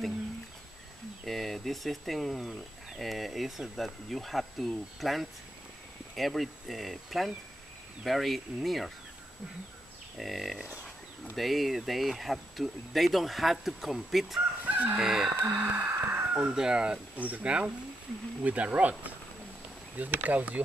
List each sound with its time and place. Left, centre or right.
1.2 s speech: centre
10.1 s speech: centre
14.7 s fowl: right
15.0 s speech: centre
15.6 s speech: right